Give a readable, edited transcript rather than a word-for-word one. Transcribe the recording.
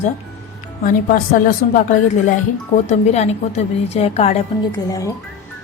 आणि 5-6 लसूण पाकळ्या घेतलेल्या आहे, कोथिंबीर आणि कोथिंबीरीच्या काड्या पण घेतलेल्या आहे.